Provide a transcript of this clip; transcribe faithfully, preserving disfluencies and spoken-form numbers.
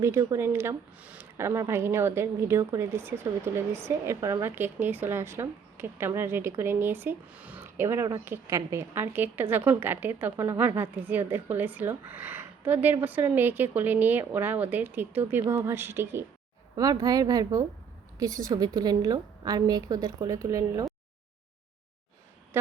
Video করে নিলাম, আর আমার ভাগিনা ওদের ভিডিও করে দিচ্ছে, ছবি তুলে দিচ্ছে। এরপর আমরা কেক নিয়ে চলে আসলাম। কেকটা আমরা রেডি করে নিয়েছি। এবার ওরা কেক কাটবে। আর কেকটা যখন কাটে তখন আমার ভাতিজি ওদের কোলে ছিল। তো দেড় বছরের মেয়েকে কোলে নিয়ে ওরা ওদের তৃতীয় বিবাহ বার্ষিকী। আমার ভাইয়ের ভাইয়ের বউ কিছু ছবি তুলে নিল আর মেয়েকে ওদের কোলে তুলে নিল। তো।